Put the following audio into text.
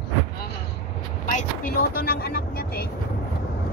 Piloto ng anak niya, te.